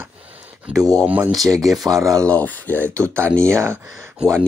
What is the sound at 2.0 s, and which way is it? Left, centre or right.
Speech, right.